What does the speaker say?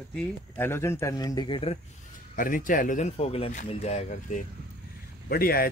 Halogen turn indicator और नीचे halogen fog lamp मिल जाया करते। बढ़िया है।